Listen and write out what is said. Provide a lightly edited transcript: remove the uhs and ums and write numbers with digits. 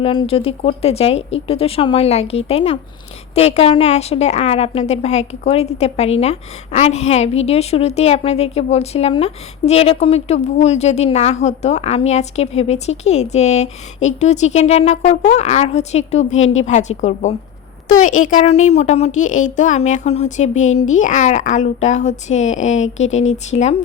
যদি করতে যাই একটু তো সময় লাগেই, তাই না? তো এ কারণে আসলে আর আপনাদের ভাইয়াকে করে দিতে পারি না। আর হ্যাঁ, ভিডিও শুরুতেই আপনাদেরকে বলছিলাম না যে এরকম একটু ভুল যদি না হতো, আমি আজকে ভেবেছি কি যে একটু চিকেন রান্না করব আর হচ্ছে একটু ভেন্ডি ভাজি করব। তো এ কারণেই মোটামুটি এই তো আমি এখন হচ্ছে ভেন্ডি আর আলুটা হচ্ছে কেটে নিচ্ছিলাম।